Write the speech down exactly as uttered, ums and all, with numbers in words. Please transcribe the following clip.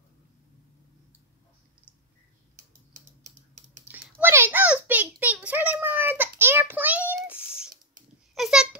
What are those big things? Are they more the airplanes? Is that